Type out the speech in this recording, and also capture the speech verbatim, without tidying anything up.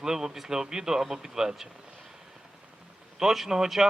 Можливо, після обіду або під вечір. Точного часу.